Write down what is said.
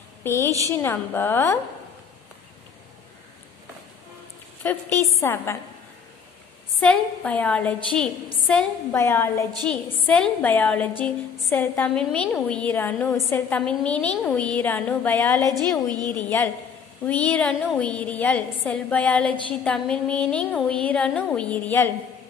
Page number 57. Cell biology, cell biology, cell biology. Cell Tamil mean உயிரணு. Cell Tamil meaning உயிரணு. Biology உயிரியல், உயிரணு உயிரியல். Cell biology Tamil meaning உயிரணு உயிரியல்.